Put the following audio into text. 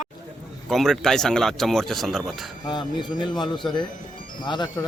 Comrade, काय सांगाल आजच्या मोर्चा संदर्भात? हां, मी सुनील मालुसरे, महाराष्ट्र.